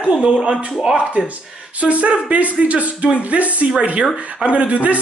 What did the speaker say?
Note on two octaves. So instead of basically just doing this C right here, I'm going to do this.